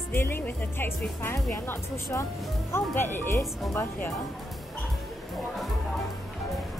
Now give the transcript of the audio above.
Dealing with the tax refund, we are not too sure how bad it is over here.